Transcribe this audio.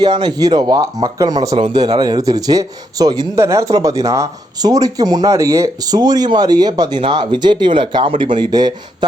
ஹீரோவாக மக்கள் மனசில் வந்து நல்லா நிறுத்திருச்சு. ஸோ இந்த நேரத்தில் பார்த்தீங்கன்னா சூரிக்கு முன்னாடியே சூரி மாதிரியே பார்த்தீங்கன்னா விஜய் டிவியில் காமெடி பண்ணிக்கிட்டு.